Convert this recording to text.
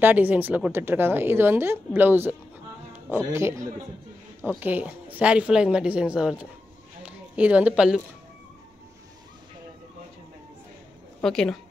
டிசைன்ஸில் கொடுத்துட்ருக்காங்க. இது வந்து blouse. Okay okay, sari ஃபுல்லாக இது மாதிரி டிசைன்ஸ் வருது. இது வந்து பல்லு. ஓகேண்ணா.